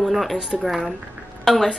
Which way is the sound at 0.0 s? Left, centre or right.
Centre.